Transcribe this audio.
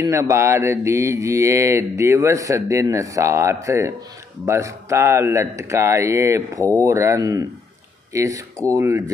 बार दीजिए दिवस दिन साथ, बस्ता लटकाए फौरन स्कूल।